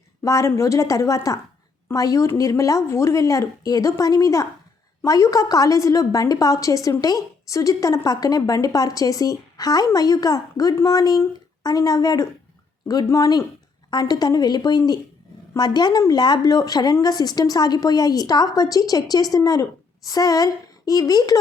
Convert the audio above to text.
వారం రోజుల తరువాత మయూర్, నిర్మల ఊరు వెళ్ళారు ఏదో పని మీద. మయూక కాలేజీలో బండి పార్క్ చేస్తుంటే సుజిత్ తన పక్కనే బండి పార్క్ చేసి, hi Mayuka, good morning అని నవ్వాడు. గుడ్ మార్నింగ్ అంటూ తను వెళ్ళిపోయింది. మధ్యాహ్నం ల్యాబ్లో సడన్గా సిస్టమ్స్ ఆగిపోయాయి. స్టాఫ్ వచ్చి చెక్ చేస్తున్నారు. సార్, ఈ వీక్లో